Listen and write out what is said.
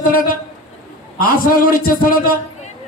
ఆసరా కూడా ఇచ్చేస్తాడట.